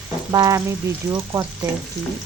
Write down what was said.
বা আমি ভিডিও করতেছি।